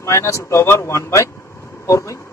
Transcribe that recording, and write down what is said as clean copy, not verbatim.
Minus root over 1 by 4 होई।